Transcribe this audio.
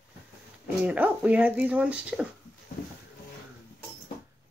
And oh, we had these ones too.